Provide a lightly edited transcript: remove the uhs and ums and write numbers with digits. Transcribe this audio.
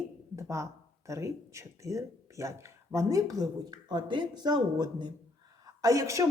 2, 3, 4, 5. Вони пливуть один за одним. А якщо